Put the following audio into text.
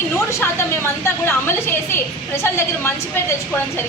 100% మేమంతా కూడా అమలు చేసి ప్రజల దగ్గర మంచి పేరు తెచ్చుకోవడం జరిగింది.